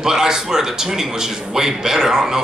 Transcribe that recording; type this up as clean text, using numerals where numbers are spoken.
But I swear the tuning was just way better. I don't know.